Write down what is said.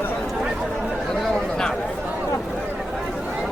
না।